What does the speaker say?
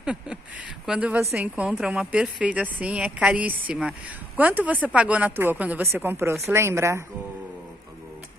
Quando você encontra uma perfeita assim, é caríssima. Quanto você pagou na tua quando você comprou, você lembra? Pagou.